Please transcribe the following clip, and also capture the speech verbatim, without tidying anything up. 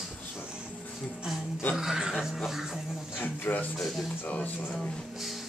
Swimming. And we went together, and there was never an opportunity. Dressed head to toe When I was five years swimming. old.